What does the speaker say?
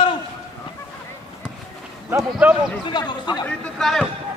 Bravo, bravo! Stânga, stânga! În careu!